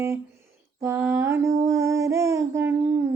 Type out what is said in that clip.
ಕಾಣುವರ.